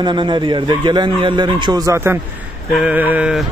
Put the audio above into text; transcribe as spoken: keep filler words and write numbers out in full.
Hemen her yerde. Gelen yerlerin çoğu zaten ee,